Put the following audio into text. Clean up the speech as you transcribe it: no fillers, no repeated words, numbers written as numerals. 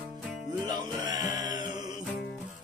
Long run.